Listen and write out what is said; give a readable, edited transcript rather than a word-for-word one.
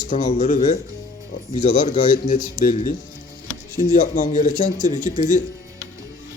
Kanalları ve vidalar gayet net belli. Şimdi yapmam gereken tabii ki pedi.